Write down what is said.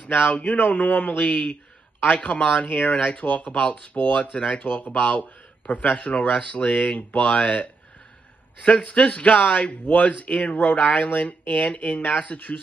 Now, you know, normally I come on here and I talk about sports and I talk about professional wrestling, but since this guy was in Rhode Island and in Massachusetts,